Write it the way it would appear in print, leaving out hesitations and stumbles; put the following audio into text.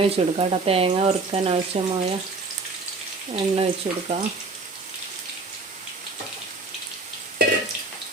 ഒഴിച്ച് കൊടുക്കാം കേട്ടോ. തേങ്ങ വറുക്കാൻ ആവശ്യമായ എണ്ണ ഒഴിച്ച് കൊടുക്കാം.